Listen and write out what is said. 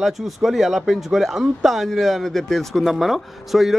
ఎలా చూసుకోవాలి, ఎలా పెంచుకోవాలి అంతా ఆంజనేయ అనేది తెలుసుకుందాం మనం. సో ఈరోజు.